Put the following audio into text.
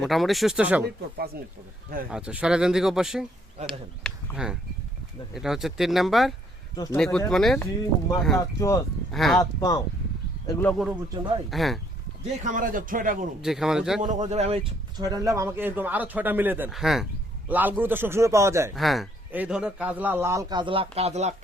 মোটামুটি সুস্থ সবল। 5 মিনিট পর, 5 মিনিট পর। হ্যাঁ। আচ্ছা, সরে দেন দিকে পাশে। এই দেখেন। হ্যাঁ, এটা হচ্ছে 3 নাম্বার। নিখুঁত চোষটা দেখেন, মানের। শিং, মাথা, চোষ, হাত পাও, এগুলো গরু বুঝছেন ভাই? হ্যাঁ। যে খামারে যাক ছয়টা গরু, যে খামারে যাক। মনে করে যাবে আমি ছয়টা নিলাম, আমাকে এরকম আরো ছয়টা মিলে দেন। হ্যাঁ। লাল গরু তো সবসময় পাওয়া যায়। হ্যাঁ। এই ধরনের কাজলা, লাল কাজলা, কাজলা।